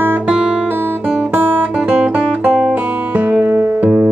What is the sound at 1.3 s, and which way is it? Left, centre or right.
Guitar, right.